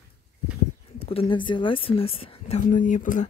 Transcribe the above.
Откуда она взялась, у нас давно не было.